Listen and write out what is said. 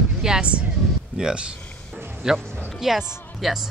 Yes. Yes. Yep. Yes. Yes.